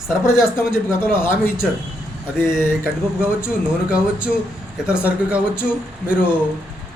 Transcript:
సరఫరా చేస్తామని చెప్పి గతంలో హామీ ఇచ్చారు. అది కందిపప్పు కావచ్చు, నూనె కావచ్చు, ఇతర సరుకులు కావచ్చు, మీరు.